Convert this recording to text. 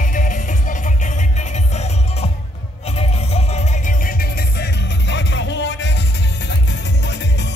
Like you own it.